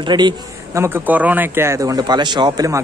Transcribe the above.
Already നമുക്ക് corona ഒക്കെ ആയതുകൊണ്ട് പല ഷോപ്പിലും.